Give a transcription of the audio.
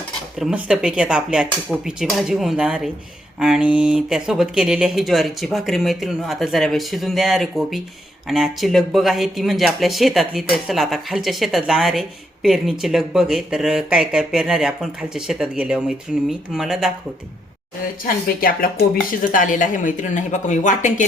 तर मस्तपैकी आता आपली आजची कोबीची भाजी होऊन जाणार आहे आणि त्यासोबत केलेली आहे ज्वारीची भाकरी मैत्रिणी. आता जरा वेळ शिजून देणार आहे कोबी. आणि आजची लगबग आहे ती म्हणजे आपल्या शेतातली. तर चला, आता खालच्या शेतात जाणार आहे, पेरणीची लगबग आहे. तर काय काय पेरणार आहे आपण खालच्या शेतात गेल्यावर मैत्रिणी, मी तुम्हाला दाखवते. तर छानपैकी आपला कोबी शिजत आलेला आहे मैत्रिणी. हे बघा, मी वाटण केले.